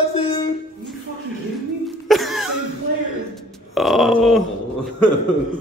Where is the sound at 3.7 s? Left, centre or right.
Centre.